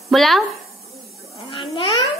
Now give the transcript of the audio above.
बुलाओ।